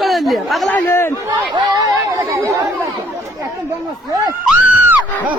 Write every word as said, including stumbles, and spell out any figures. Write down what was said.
পাগলা হলেন।